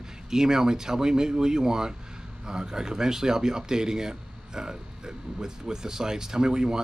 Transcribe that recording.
Email me, tell me what you want. Eventually I'll be updating it with the sites. Tell me what you want.